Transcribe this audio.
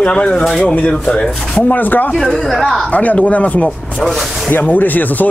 山下さんよう見てるったね。ほんまですか？ありがとうございます。もういや、もう嬉しいです。そう。